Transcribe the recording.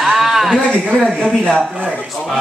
Kabila lagi, kabila lagi. Kabila.